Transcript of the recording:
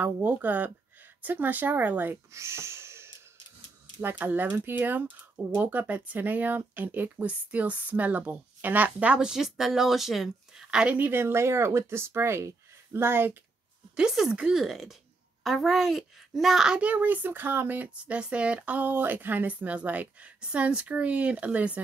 I woke up, took my shower at like 11 p.m., woke up at 10 a.m. and it was still smellable. And that was just the lotion. I didn't even layer it with the spray. Like, this is good. All right. Now, I did read some comments that said, oh, it kind of smells like sunscreen. Listen,